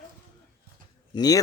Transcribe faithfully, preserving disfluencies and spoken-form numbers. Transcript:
ನೀರು.